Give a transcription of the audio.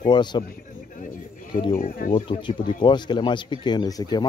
Corça, aquele o outro tipo de corça, que ele é mais pequeno, esse aqui é